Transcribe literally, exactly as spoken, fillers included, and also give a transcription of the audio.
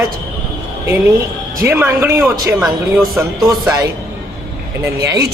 એની જે માંગણીઓ છે, માંગણીઓ સંતોષાય, એને ન્યાયી.